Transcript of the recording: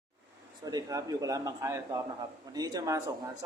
สวัสดีครับ อยู่กับร้านบางค้าแอร์ซอฟนะครับ วันนี้จะมาส่งงาน